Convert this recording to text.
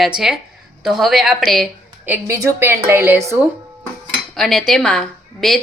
છે. તો હવે આપણે એક બીજું પેન લઈ લેશું અને તેમાં 2